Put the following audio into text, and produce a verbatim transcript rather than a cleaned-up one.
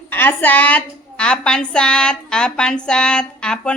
આ સાત, આ પાંચ સાત, આ પાંચ સાત, આ પણ.